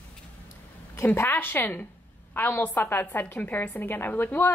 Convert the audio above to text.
Compassion. I almost thought that said comparison again. I was like, what?